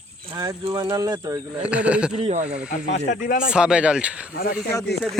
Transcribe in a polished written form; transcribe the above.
হ্যাঁ, জুবানালে তো এগুলো বিক্রি হয়ে যাবে। Sub adult.